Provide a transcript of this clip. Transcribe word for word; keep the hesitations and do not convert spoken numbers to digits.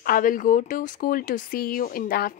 I will go to school to see you in the afternoon.